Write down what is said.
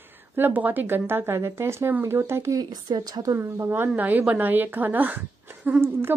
मतलब बहुत ही गंदा कर देते हैं। इसलिए ये होता है कि इससे अच्छा तो भगवान ना ही बनाइए खाना। इनका।